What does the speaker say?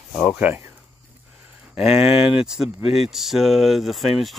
Okay. And it's the famous